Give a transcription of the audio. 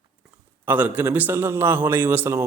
அதற்கு நபி ஸல்லல்லாஹு அலைஹி வஸல்லம்.